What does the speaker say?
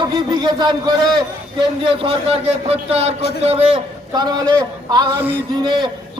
Notification করে কেন্দ্রীয় সরকারকে প্রত্যাহার করতে হবে, তা নাহলে আগামী দিনে।